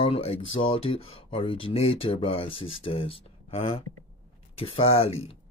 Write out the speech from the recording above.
Exalted originator, brothers and sisters. Huh? Kefali.